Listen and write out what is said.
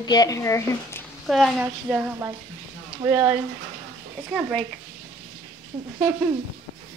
Get her, because I know she doesn't like. Really, it's gonna break.